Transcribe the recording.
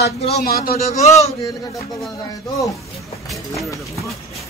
करो माता देखो, रेल का डब्बा बन रहा है तो।